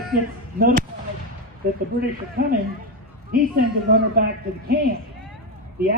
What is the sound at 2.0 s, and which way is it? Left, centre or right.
Speech, right.